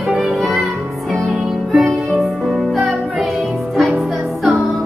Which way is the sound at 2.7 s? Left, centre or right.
Centre.